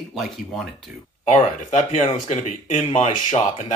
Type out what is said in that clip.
Like he wanted to. All right, if that piano is going to be in my shop and